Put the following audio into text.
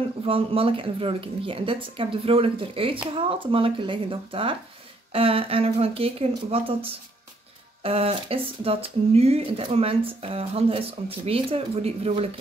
Van mannelijke en vrouwelijke energie. En dit, ik heb de vrouwelijke eruit gehaald, de mannelijke liggen nog daar. En we gaan kijken wat dat is dat nu in dit moment handig is om te weten voor die vrouwelijke.